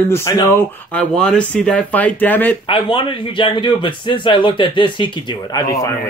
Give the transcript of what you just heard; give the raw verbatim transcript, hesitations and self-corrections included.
In the snow. I, I want to see that fight, damn it. I wanted Hugh Jackman to do it, but since I looked at this, he could do it. I'd be fine Oh, man.